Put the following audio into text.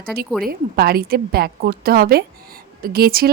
তাড়াতাড়ি করে বাড়িতে ব্যাক করতে হবে। তো গেছিলাম।